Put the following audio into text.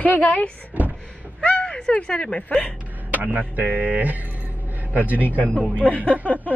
Okay guys, so excited my foot. Annaatthe Rajinikanth movie.